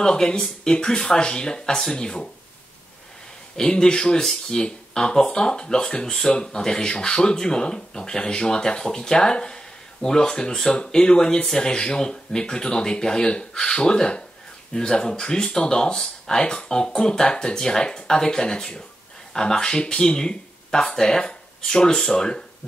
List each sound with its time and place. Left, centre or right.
0.0 s speech: centre
3.5 s speech: centre